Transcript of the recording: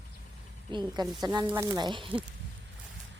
วิ่งกันสนั่นหวั่นไหว